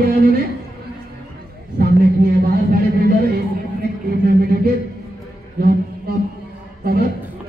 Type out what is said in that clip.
उन्होंने सामने किए हैं बाहर सारे फील्डर, एक मिड विकेट कवर।